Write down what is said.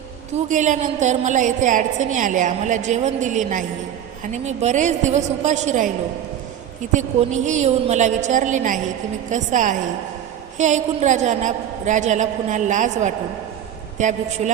तू गेल्यानंतर मला येथे अडचणी आल्या, मला जेवण दिले नाही आणि मी बरेच दिवस उपाशी राहिलो. इथे कोणीही येऊन मला विचारले नाही की मी कसा आहे. हे ऐकून राजाला पुन्हा लाज वाटून त्या भिक्षूला.